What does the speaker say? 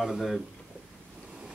Of the.